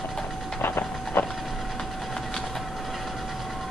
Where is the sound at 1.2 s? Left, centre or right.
Left.